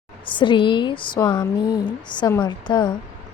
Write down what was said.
Shri Swami Samarth.